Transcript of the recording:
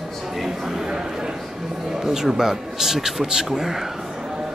Those are about 6 foot square.